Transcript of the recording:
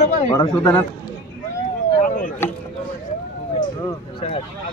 ওরা শুধু না।